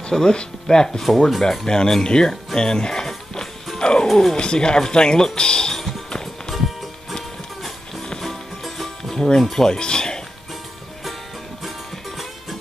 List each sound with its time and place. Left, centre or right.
0.1 s speech: centre
3.8 s music: left
4.1 s speech: centre
4.4 s speech: left
8.2 s music: centre
9.4 s speech: centre
9.7 s speech: left